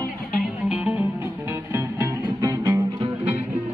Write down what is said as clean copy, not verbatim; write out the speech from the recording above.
(no speech)